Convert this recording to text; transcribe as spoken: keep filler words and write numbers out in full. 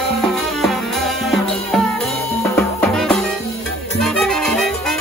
(no speech)